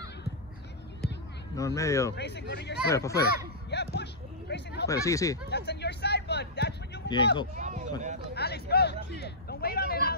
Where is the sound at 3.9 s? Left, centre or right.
Left.